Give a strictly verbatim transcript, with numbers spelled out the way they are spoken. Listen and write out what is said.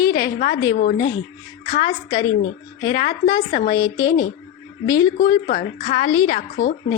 રહેવા દેવો નહીં. ખાસ કરીને રાતના સમયે તેને બિલકુલ પણ ખાલી રાખવો નહીં.